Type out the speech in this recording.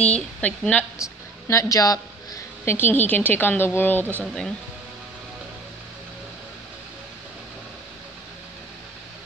Like nut job, thinking he can take on the world or something.